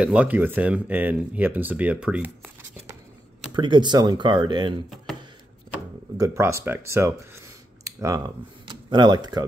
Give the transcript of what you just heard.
Getting lucky with him, and he happens to be a pretty good selling card and a good prospect. So, and I like the Cubs.